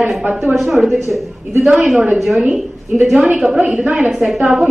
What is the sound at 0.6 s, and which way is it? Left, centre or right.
Speech, centre.